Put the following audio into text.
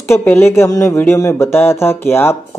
इसके पहले के हमने वीडियो में बताया था कि आपको